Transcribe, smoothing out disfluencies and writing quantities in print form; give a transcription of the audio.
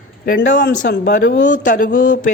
రెండవ అంశం బరువు, తరుగు,